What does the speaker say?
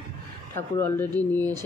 ঠাকুর already নিয়ে এসে।